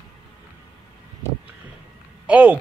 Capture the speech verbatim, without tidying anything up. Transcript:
Oh.